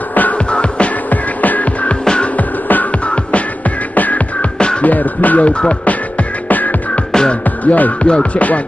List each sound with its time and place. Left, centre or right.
0.5 s music: left
1.1 s music: left
1.9 s music: left
2.3 s music: left
3.9 s music: left
4.4 s music: left
4.8 s music: left
5.5 s music: left
7.1 s music: centre
7.6 s music: left
8.0 s music: left